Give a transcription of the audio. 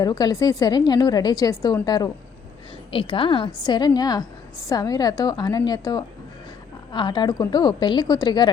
కలిసి శరణ్యను రెడీ చేస్తూ ఉంటారు. ఇక శరణ్య సమీరతో అనన్యతో ఆటాడుకుంటూ పెళ్లి కూతురిగా.